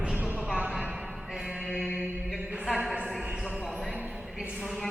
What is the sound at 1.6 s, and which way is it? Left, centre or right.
Mantra, centre.